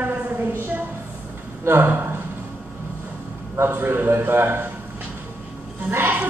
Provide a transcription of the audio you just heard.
Reservations? No. Mum's really laid back. And that's